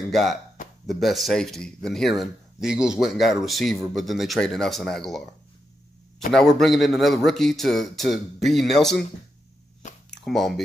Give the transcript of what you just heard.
And got the best safety than hearing the Eagles went and got a receiver, but then they traded Nelson Agholor. So now we're bringing in another rookie to be Nelson? Come on, B.